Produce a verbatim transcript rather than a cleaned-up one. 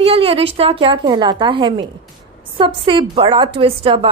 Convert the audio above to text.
Serial ये रिश्ता क्या कहलाता है में सबसे बड़ा ट्विस्ट अब।